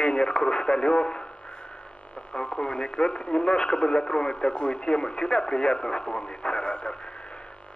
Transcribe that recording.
Тренер Хрусталев, полковник. Вот немножко бы затронуть такую тему. Всегда приятно вспомнить Саратов.